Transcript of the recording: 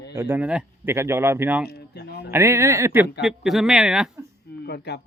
เดี๋ยวเดินนะ เด็กเขาหยอกล้อพี่น้อง อันนี้เปรียบเสมือนแม่เลยนะ ก่อนกลับ